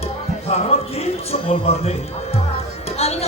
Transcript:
আর আমার কিচ্ছু বলবার নেই। আমি।